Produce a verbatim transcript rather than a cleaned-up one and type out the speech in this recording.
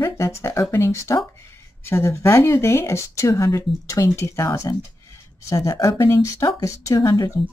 That's the opening stock. So the value there is two hundred twenty thousand. So the opening stock is two hundred.